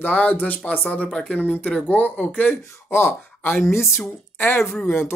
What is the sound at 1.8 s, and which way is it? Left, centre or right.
Speech, left.